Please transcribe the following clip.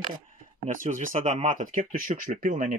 Nes jūs visada matot, kiek tų šiukšlių pilna, ne.